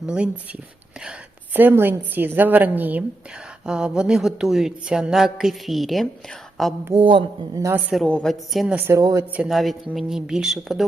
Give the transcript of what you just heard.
Млинців. Це млинці заварні, вони готуються на кефірі або на сироватці. На сироватці навіть мені більше подобається.